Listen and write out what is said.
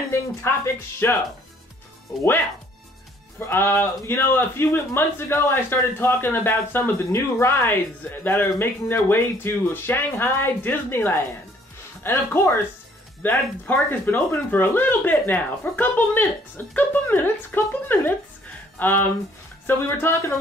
Trending Topic Show. Well, you know, a few months ago I started talking about some of the new rides that are making their way to Shanghai Disneyland. And of course, that park has been open for a little bit now, for a couple minutes. So we were talking a